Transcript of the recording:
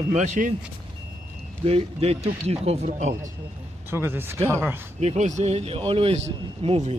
Machine, they took the cover out. Took this cover. Because they always moving.